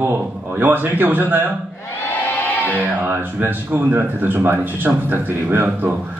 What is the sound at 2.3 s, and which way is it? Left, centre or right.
Music, left.